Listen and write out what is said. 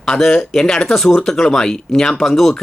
അത് എൻ്റെ അടുത്ത സുഹൃത്തുക്കളുമായി ഞാൻ പങ്കുവെക്കുക.